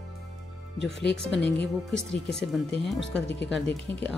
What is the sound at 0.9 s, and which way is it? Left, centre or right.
Speech, left.